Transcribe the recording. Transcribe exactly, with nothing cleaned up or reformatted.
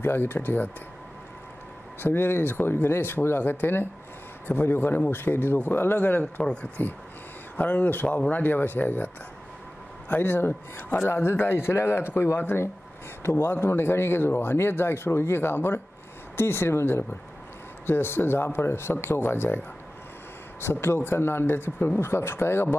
आगे टटे जाते हैं। समझे, इसको गणेश पूजा कहते हैं ना कि प्रयोग करने में उसके दो को अलग अलग तौर करती है, अलग अलग स्वभाव बना दिया वैसे आ जाता है। आई नहीं समझ। और आदत आई चलेगा तो कोई बात नहीं। तो महात्मा ने कहनी कि रूहानियत जाके शुरू हुई कहाँ पर, तीसरी मंजिल पर, जैसे जहाँ पर सतलोक आ जाएगा। सतलोक का नाम लेते फिर उसका छुटाएगा।